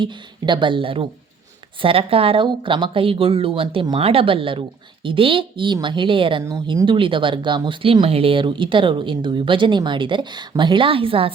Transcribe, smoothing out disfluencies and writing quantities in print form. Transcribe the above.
ನೀಡಬಲ್ಲರು. ಸರಕಾರವು ಕ್ರಮ ಕೈಗೊಳ್ಳುವಂತೆ ಮಾಡಬಲ್ಲರು. ಇದೇ ಈ ಮಹಿಳೆಯರನ್ನು ಹಿಂದುಳಿದ ವರ್ಗ, ಮುಸ್ಲಿಂ ಮಹಿಳೆಯರು, ಇತರರು ಎಂದು ವಿಭಜನೆ ಮಾಡಿದರೆ ಮಹಿಳಾ.